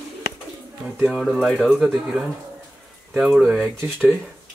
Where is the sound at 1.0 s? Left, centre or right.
Centre.